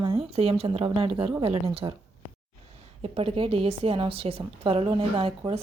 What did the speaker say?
CM Chandrababu Naidu గారు వెల్లడించారు. ఇప్పటికే డిఎస్సి అనౌన్స్ చేశాం. త్వరలోనే దానికి కూడా.